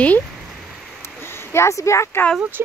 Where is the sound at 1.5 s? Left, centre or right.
Left.